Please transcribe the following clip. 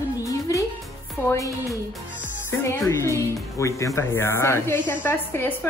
Livre foi R$ 180. 180 as três.